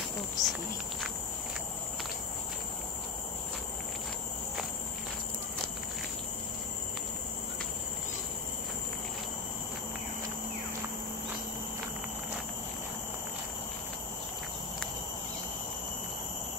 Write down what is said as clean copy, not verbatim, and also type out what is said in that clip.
Oopsie.